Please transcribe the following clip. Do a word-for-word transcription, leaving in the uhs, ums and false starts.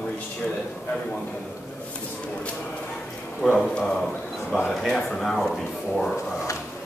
Reached here that everyone can, can support? Well, uh, about a half an hour before uh,